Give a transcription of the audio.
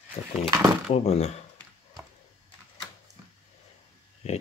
Так у них оба-на.